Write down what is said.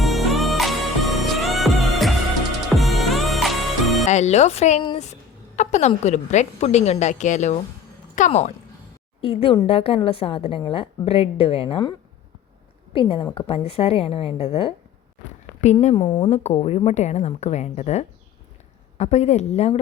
Hello friends, അപ്പോൾ നമുക്കൊരു bread pudding ഉണ്ടാക്കിയാലോ? Come on. ഇത് ഉണ്ടാക്കാനുള്ള സാധനങ്ങൾ: ബ്രെഡ് വേണം, പിന്നെ നമുക്ക് പഞ്ചസാരയാണ് വേണ്ടത്, പിന്നെ 3 കോഴിമുട്ടയാണ് നമുക്ക് വേണ്ടത്. അപ്പോൾ ഇതെല്ലാം കൂടെ.